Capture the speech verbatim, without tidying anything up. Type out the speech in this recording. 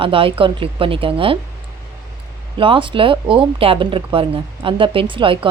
அந்த icon click பண்ணிக்கோங்க. லாஸ்ட்டில் ஹோம் டேப்னு இருக்கு பாருங்கள், அந்த பென்சில் ஐக்கான்.